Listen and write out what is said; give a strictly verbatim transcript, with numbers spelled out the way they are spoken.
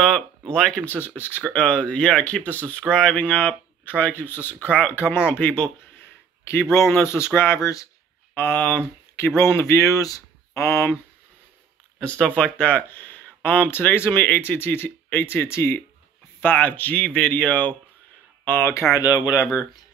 Up, like and subscribe. Uh, yeah, keep the subscribing up. Try to keep subscribe. Come on, people. Keep rolling those subscribers. Um, keep rolling the views. Um, and stuff like that. Um, today's gonna be A T and T, A T and T five G video. Uh, kinda whatever.